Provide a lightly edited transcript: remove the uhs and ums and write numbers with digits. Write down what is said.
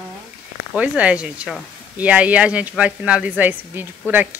Pois é, gente, ó. E aí a gente vai finalizar esse vídeo por aqui.